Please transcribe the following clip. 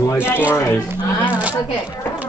Like flies. Ah, that's okay.